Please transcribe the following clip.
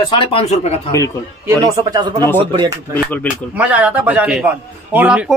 550 रुपए का था। बिल्कुल। ये 950 रुपए का बहुत बढ़िया ट्वीटर है। बिल्कुल बिल्कुल, मजा आ जाता है बजाने के बाद। और आपको।